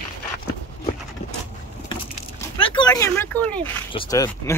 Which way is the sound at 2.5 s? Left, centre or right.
Left.